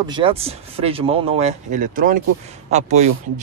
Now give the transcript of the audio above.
Objetos, freio de mão não é eletrônico, apoio.